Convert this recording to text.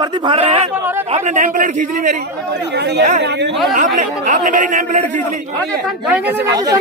वर्दी फाड़ रहे हैं, आपने नेम प्लेट खींच ली मेरी, आपने मेरी नेम प्लेट खींच ली।